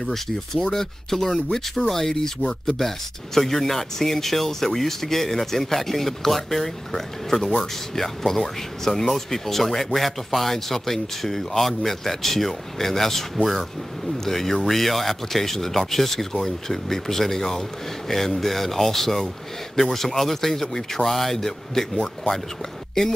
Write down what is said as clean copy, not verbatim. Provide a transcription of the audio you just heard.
University of Florida to learn which varieties work the best. So you're not seeing chills that we used to get, and that's impacting the blackberry? Correct. For the worse? Yeah, for the worse. So most people So we have to find something to augment that chill, and that's where the urea application that Dr. Shinsky is going to be presenting on, and then also there were some other things that we've tried that didn't work quite as well. In